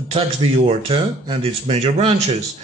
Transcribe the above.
Attacks the aorta and its major branches.